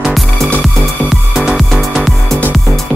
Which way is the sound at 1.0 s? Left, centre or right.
Centre.